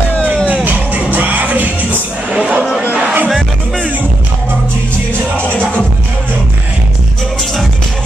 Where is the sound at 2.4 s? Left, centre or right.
Right.